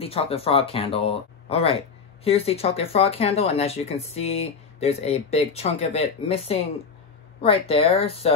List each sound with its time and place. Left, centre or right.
0.0 s speech: centre